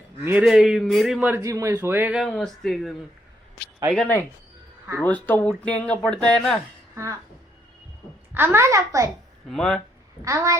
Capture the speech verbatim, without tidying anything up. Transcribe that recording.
मेरे मेरी मर्जी, मैं सोएगा मस्त एकदम, आहे का नाही? रोज तो उठने का पडता है ना. हा, आम्हाला पण. मग. आम्हाला.